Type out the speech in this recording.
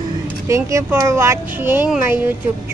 Thank you for watching my YouTube.